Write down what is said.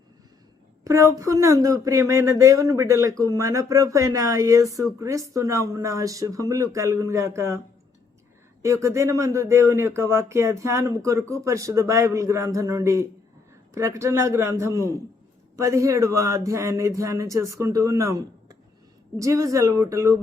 ప్రభునందు ప్రియమైన దేవుని బిడ్డలకు మన ప్రభు అయిన యేసు క్రీస్తు నామున శుభములు కలుగునుగాక. ఈ యొక్క దినమందు దేవుని యొక్క వాక్య ధ్యానము కొరకు పరిశుద్ధ బైబిల్ గ్రంథం నుండి ప్రకటన గ్రంథము 17వ అధ్యాయాన్ని ధ్యానం చేసుకుంటూ ఉన్నాం. జీవజల ఊటలు.